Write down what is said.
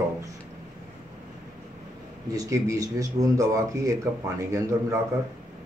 Drops, जिसकी 20-20 बूंद दवा की एक कप पानी के अंदर मिलाकर।